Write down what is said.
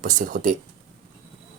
उपस्थित होते.